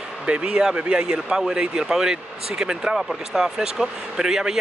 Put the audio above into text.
Bebía ahí el Powerade, y el Powerade sí que me entraba porque estaba fresco, pero ya veía